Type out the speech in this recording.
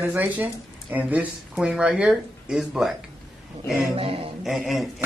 Organization, and this queen right here is black. And